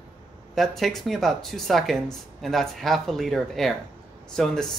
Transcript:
That takes me about 2 seconds, and that's half a liter of air. So in the